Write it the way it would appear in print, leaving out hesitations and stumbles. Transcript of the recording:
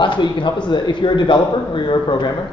Last way you can help us is that if you're a developer or you're a programmer,